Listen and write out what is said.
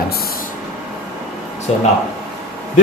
So now